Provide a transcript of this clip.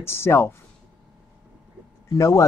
Itself. No.